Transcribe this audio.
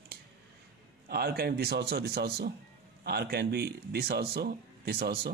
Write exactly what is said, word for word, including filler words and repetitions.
R can be this also, this also. R can be this also, this also.